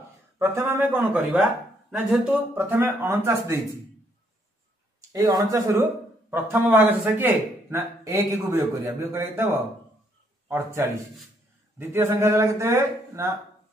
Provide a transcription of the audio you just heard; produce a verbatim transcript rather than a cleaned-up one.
ପ୍ରଥମେ ଆମେ କଣ କରିବା ନା, ଯେହେତୁ ପ୍ରଥମେ ଅଣଚାଶ ଦେଇଛି, ଏଇ ଅଣଚାଶରୁ ପ୍ରଥମ ଭାଗଶେଷ କିଏ ନା ଏକ କୁ ବିୟୋଗ କରିବା। ବିୟୋଗ କରିବା କେତେ ହବ? ଅଡ଼ଚାଳିଶ। ଦ୍ୱିତୀୟ ସଂଖ୍ୟା ଦେଲା କେତେ ନା?